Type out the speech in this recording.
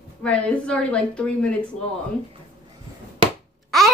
Riley, this is already like 3 minutes long. I